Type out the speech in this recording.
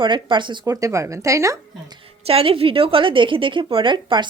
Product purchase করতে পারবেন, তাই না? হ্যাঁ। চাইলে ভিডিও কলে দেখে দেখে প্রোডাক্ট।